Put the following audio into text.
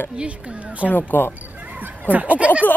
この子。この子、奥、奥、。